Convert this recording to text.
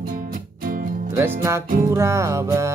Tresnaku ra.